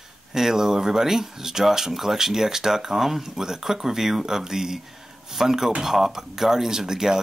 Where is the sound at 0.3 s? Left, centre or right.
Centre.